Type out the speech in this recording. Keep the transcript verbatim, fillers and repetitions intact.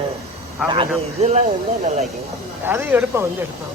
அது இதெல்லாம் இருந்தால் நல்லா இருக்கும். அதையும் எடுப்பேன், வந்து எடுப்பேன்.